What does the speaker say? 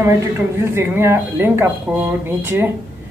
मेरी TikTok reels देखनी है, लिंक आपको नीचे।